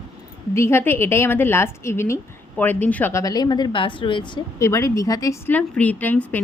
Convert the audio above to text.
দীঘাতে এটাই আমাদের লাস্ট ইভিনিং, পরের দিন সকালবেলায় আমাদের বাস রয়েছে। এবারে দীঘাতে এসেছিলাম free time spend.